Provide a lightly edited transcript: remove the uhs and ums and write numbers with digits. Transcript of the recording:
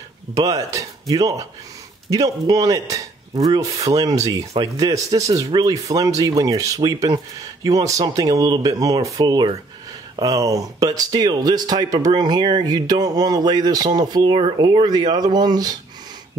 But you don't want it real flimsy like this. This is really flimsy when you're sweeping. You want something a little bit more fuller. But still, this type of broom here, you don't want to lay this on the floor or the other ones.